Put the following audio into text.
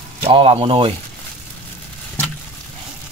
Cho vào một nồi.